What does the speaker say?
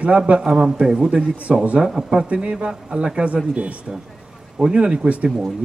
Club Amampevu degli Xhosa apparteneva alla casa di destra. Ognuna di queste mogli.